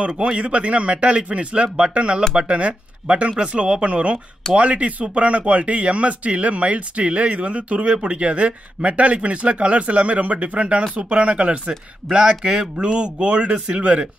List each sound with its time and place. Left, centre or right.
0.0 s speech: right